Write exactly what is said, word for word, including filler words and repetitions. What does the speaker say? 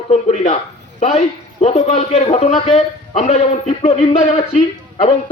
করি না। তাই গতকালকের ঘটনাকে আমরা যেমন তীব্র নিন্দা জানাচ্ছি এবং।